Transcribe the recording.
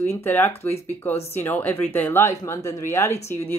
interact with because, you know, everyday life, mundane reality, you